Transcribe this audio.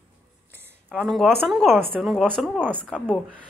Ela não gosta, não gosta. Eu não gosto, eu não gosto. Acabou.